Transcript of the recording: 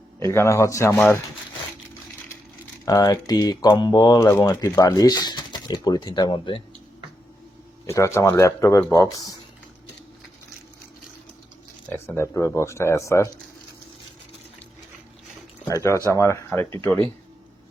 এখানে হচ্ছে আমার একটি কম্বল এবং একটি বালিশ এই পলিথিনটার মধ্যে। এটা হচ্ছে আমার ল্যাপটপের বক্স, ল্যাপটপের বক্সটা এসআর। এটা হচ্ছে আমার আরেকটি ট্রলি।